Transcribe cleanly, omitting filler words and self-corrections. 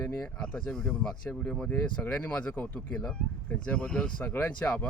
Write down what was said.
त्यांनी आताच्या व्हिडिओ, मागच्या व्हिडिओमध्ये सगळ्यांनी माझं कौतुक केलं, त्यांच्याबद्दल सगळ्यांचे आभार.